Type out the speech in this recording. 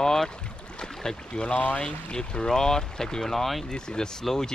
Rod, take your line, lift rod, take your line. This is a slow.